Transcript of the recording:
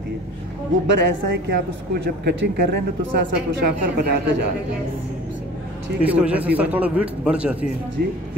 वो बर ऐसा है कि आप उसको जब कटिंग कर रहे हैं ना तो साथ साथ वो शाफर बनाते जा रहे हैं, ठीक है। इसकी वजह से सर थोड़ा विड्थ बढ़ जाती है। जी।